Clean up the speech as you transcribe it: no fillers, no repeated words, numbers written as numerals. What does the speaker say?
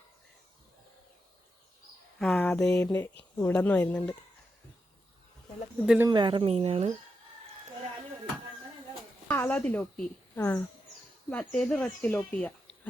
ആ, അതേ, ഇവിടെ നിന്ന് വരുന്നുണ്ട്. ഇതിലും വേറെ മീനാണ്. ആളാ തിലോപ്പി. ആ. മറ്റേത് റെഡ് തിലോപ്പിയ.